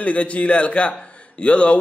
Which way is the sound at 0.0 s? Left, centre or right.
Left.